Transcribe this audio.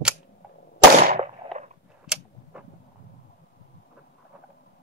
(no speech)